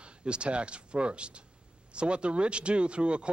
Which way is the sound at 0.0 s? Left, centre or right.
Right.